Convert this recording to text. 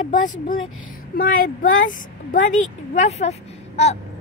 My bus buddy Ruff Ruff up.